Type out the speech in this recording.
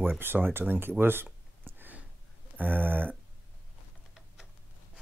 Website, I think it was.